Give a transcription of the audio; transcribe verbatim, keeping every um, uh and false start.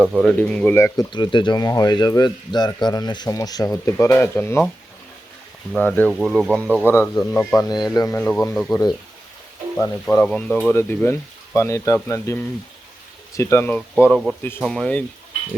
তারপরে ডিমগুলো একত্রিত জমা হয়ে যাবে, যার কারণে সমস্যা হতে পারে। এজন্য আপনার ঢেউগুলো বন্ধ করার জন্য পানি এলোমেলো বন্ধ করে, পানি পড়া বন্ধ করে দিবেন। পানিটা আপনার ডিম ছিটানোর পরবর্তী সময়েই।